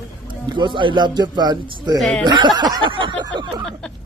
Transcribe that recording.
Because I love Japan, it's 10. 10.